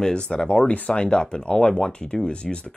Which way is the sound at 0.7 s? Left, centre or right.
Left.